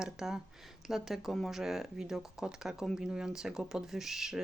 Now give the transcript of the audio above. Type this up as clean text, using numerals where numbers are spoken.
Dlatego może widok kotka kombinującego podwyższy.